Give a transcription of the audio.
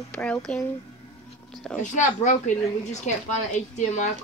Broken. So. It's not broken, we just can't find an HDMI.